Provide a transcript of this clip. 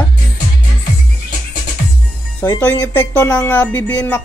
So ito yung epekto ng BBM.